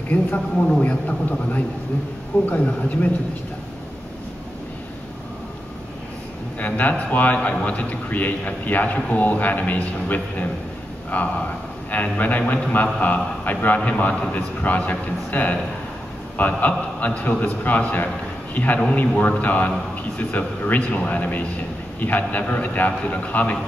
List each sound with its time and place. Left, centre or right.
0.6 s a man's voice: centre
2.4 s a man's voice: left
6.6 s a man's voice: left